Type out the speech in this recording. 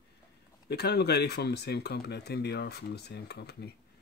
They kind of look like they're from the same company. I think they are from the same company.